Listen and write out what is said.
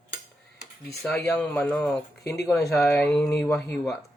Bisayang manok. Hindi ko na siya iniwa-hiwa.